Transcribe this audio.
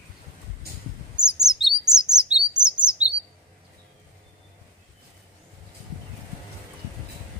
(no speech)